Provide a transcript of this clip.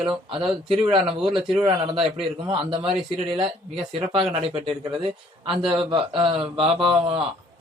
அதாவது திருவிழா, நம்ம ஊர்ல திருவிழா நடந்தா எப்படி இருக்குமோ அந்த மாதிரி சீரடியில மிக சிறப்பாக நடைபெற்றிருக்கிறது. அந்த பாபா.